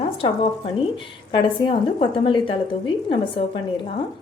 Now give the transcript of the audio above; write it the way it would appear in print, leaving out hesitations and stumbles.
Stove off பண்ணி கடைசியாக வந்து கொத்தமல்லி தழை தூவி நம்ம சர்வ் பண்ணிடலாம்.